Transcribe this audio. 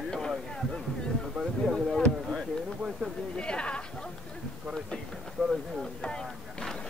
Me parecía que la dije, no puede ser, tiene que ser. Corre sí. Corre sí.